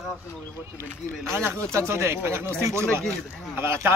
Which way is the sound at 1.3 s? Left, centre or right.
Right.